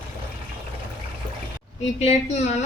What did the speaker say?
ఈ ప్లేట్ని మనం